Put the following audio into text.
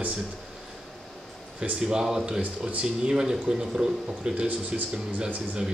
Festivala, to jest ocjenjivanje koje ima pokroviteljstvo Svjetske organizacije za.